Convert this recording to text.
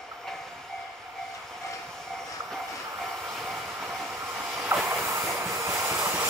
(no speech)